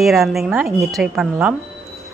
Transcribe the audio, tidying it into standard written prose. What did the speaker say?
இருந்தீங்கன்னா இங்கே ட்ரை பண்ணலாம்.